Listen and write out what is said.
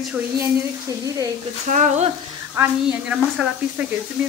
छोरी यहाँनिर खेलिरहेको छ हो। अनि यहाँनिर मसला पिस्दाखेरि चाहिँ।